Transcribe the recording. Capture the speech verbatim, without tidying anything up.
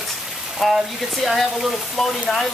Uh, you can see I have a little floating island.